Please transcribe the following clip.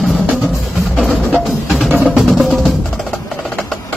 (no speech)